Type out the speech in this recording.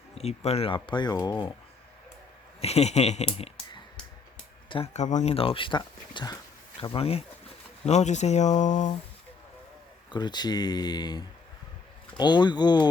이빨 아파요. 자, 가방에 넣읍시다. 자, 가방에 넣어주세요. 그렇지. 어이구.